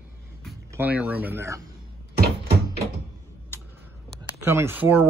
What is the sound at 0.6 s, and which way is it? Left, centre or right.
Speech, centre.